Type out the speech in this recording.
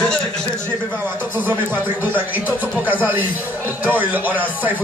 Rzecz niebywała, to co zrobił Patryk Dudak i to co pokazali Doyle oraz Sajfu.